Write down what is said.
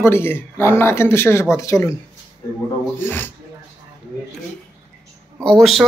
করি গিয়ে রান্না কিন্তু শেষের পথে, চলুন। মোটামুটি অবশ্য।